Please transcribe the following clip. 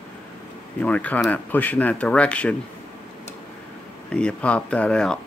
You want to kind of push in that direction and you pop that out.